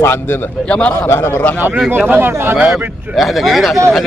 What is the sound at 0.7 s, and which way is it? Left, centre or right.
Speech, left.